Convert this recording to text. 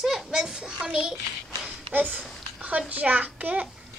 With honey, with her jacket.